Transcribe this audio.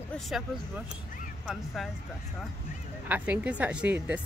The Shepherd's Bush Funfair is better. I think it's actually this.